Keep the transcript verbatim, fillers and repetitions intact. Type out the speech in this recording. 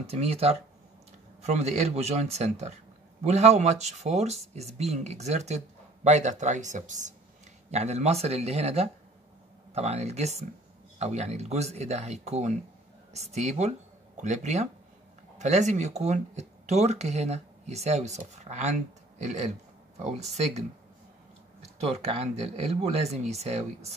Centimeter from the elbow joint center. بيقول how much force is being exerted by the triceps؟ يعني ال muscle اللي هنا ده، طبعا الجسم أو يعني الجزء ده هيكون stable equilibrium، فلازم يكون ال torque هنا يساوي صفر عند ال elbow، فأقول sigma ال torque عند ال elbow لازم يساوي.